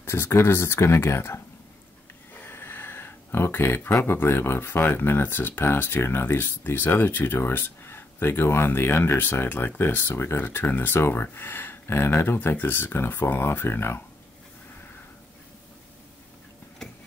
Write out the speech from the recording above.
It's as good as it's going to get. Okay, probably about 5 minutes has passed here. Now these other two doors, they go on the underside like this, so we got to turn this over. And I don't think this is going to fall off here now.